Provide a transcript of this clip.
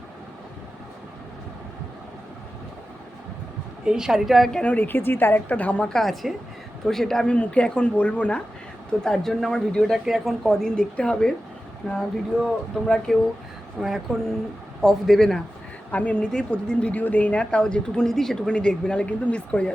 এই শাড়িটা কেন রেখেছি তার একটা ধামাকা আছে, তো সেটা আমি মুখে এখন বলবো না। তো তার জন্য আমার ভিডিওটাকে এখন কদিন দেখতে হবে। ভিডিও তোমরা কেউ এখন অফ দেবে না। আমি এমনিতেই প্রতিদিন ভিডিও দেই না, তাও যেটুকুনি দিই সেটুকুনি দেখবে, নাহলে কিন্তু মিস করে যাবে।